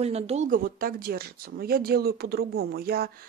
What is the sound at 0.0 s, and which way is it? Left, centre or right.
Speech, right.